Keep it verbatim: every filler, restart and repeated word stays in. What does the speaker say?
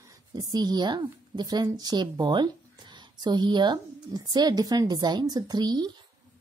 You see here, different shape ball. So here it's a different design. So three.